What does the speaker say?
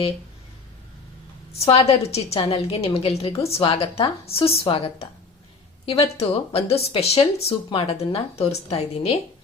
ಸ್ವಾದ ರುಚಿ ಚಾನಲ್ಗೆ ನಿಮಗೆಲ್ರಿಗೂ ಸ್ವಾಗತ, ಸುಸ್ವಾಗತ. ಇವತ್ತು ಒಂದು ಸ್ಪೆಷಲ್ ಸೂಪ್ ಮಾಡೋದನ್ನ ತೋರಿಸ್ತಾ ಇದ್ದೀನಿ.